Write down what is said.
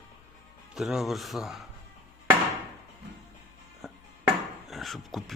Траверса. Щоб купити.